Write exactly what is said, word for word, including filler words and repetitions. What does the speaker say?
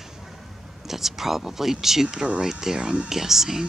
That's probably Jupiter right there, I'm guessing.